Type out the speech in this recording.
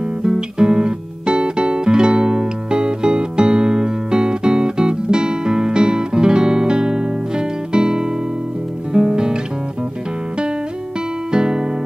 (no speech)